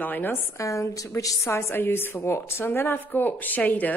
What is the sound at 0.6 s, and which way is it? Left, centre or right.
A woman's voice, left.